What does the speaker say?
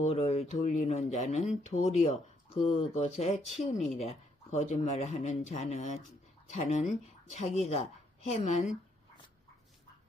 돌을 돌리는 자는 도리어 그것에 치으니라. 거짓말하는 자는 자기가 해만.